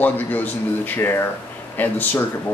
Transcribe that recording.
Plug that goes into the chair and the circuit board.